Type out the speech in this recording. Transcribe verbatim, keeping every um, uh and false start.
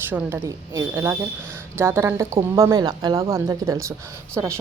ఉంటుంది. ఎలాగైనా జాతర అంటే కుంభమేళ ఎలాగో అందరికీ తెలుసు. So rush.